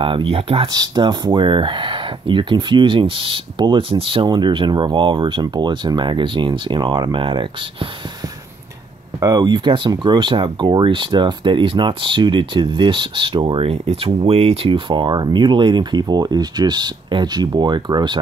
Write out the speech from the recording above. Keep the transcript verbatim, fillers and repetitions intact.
Uh, you got stuff where you're confusing bullets and cylinders and revolvers and bullets and magazines in automatics. Oh, you've got some gross out gory stuff that is not suited to this story. It's way too far. Mutilating people is just edgy boy, gross